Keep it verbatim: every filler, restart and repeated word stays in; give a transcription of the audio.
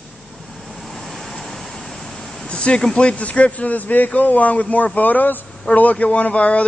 To see a complete description of this vehicle along with more photos, or to look at one of our other